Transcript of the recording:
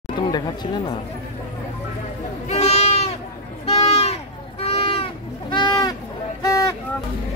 তুমি দেখাচ্ছিলে না?